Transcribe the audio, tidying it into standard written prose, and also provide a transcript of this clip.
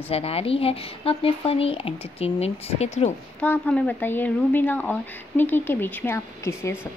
नजर आ रही है अपने फनी एंटरटेनमेंट्स के थ्रू। तो आप हमें बताइए, रूबीना और निकी के बीच में आप किसे।